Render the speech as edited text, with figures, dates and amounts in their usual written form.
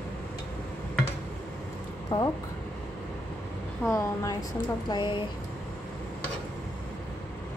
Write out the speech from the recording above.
Pork. Oh, nice and lovely.